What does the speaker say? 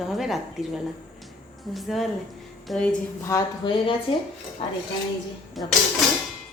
হবে রাত্রিবেলা, বুঝতে পারলে তো? এই যে ভাত হয়ে গেছে, আর এখানে এই যে এরকম করে।